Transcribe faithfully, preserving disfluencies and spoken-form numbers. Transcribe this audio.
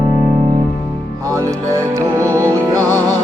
Alleluja.